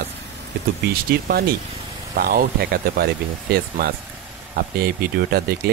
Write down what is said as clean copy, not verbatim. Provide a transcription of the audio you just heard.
কিন্তু বৃষ্টির পানি তাও ঠেকাতে পারে ফেস মাস্ক। আপনি এই ভিডিওটা দেখলে।